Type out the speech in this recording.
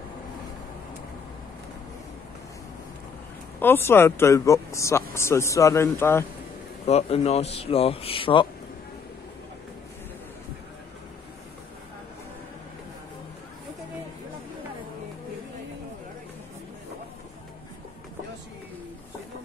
Also do rucksacks as well in there. Got a nice little shop.